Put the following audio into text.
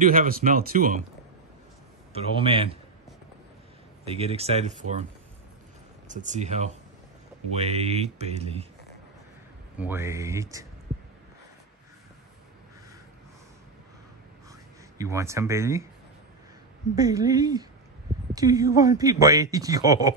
Do have a smell to them, but oh man, they get excited for them. So let's see how. Wait, Bailee. Wait. You want some, Bailee? Bailee, do you want people? Wait, yo.